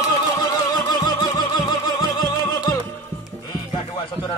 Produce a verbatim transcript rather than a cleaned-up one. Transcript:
Gol gol gol gol gol gol gol gol gol gol gol gol gol. Tiga dua saudara.